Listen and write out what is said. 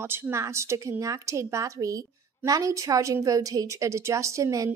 Match the connected battery. Manual charging voltage adjustment.